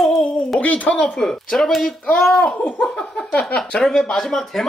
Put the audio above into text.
오케이, turn off. 자, 여러분 자, 여러분 마지막.